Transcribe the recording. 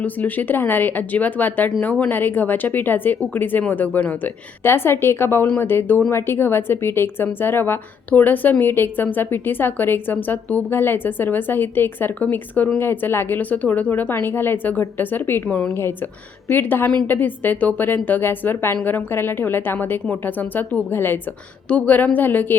लुसलुशीत राहणारे, अजिबात वाताड न होणारे गव्हाच्या पिठाचे उकडीचे मोदक बनवतोय. त्यासाठी एका बाउलमध्ये 2 वाटी गव्हाचं पीठ, 1 चमचा रवा, थोडंसं मीठ, 1 चमचा पिठी साखर, 1 चमचा तूप घालायचं. सर्व साहित्य एकसारखं मिक्स करून घ्यायचं. लागेल असं थोडं थोडं पाणी घालायचं, घट्टसर पीठ मळून घ्यायचं. पीठ 10 मिनटं भिजतंय तोपर्यंत गॅसवर पॅन गरम करायला ठेवला, त्यामध्ये एक मोठा चमचा तूप घालायचं. तूप गरम झालं की